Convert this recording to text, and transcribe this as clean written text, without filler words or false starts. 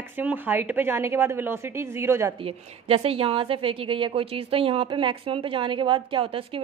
Maximum height पे जाने के बाद वेलोसिटी ज़ीरो जाती है। जैसे यहाँ से फेंकी गई है कोई चीज़, तो यहाँ पे मैक्सिमम पे जाने के बाद क्या होता है, उसकी।